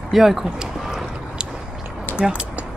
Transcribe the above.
要一口，要。